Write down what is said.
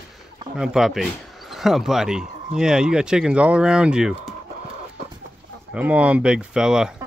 Oh, puppy. Oh, buddy. Yeah, you got chickens all around you. Come on, big fella.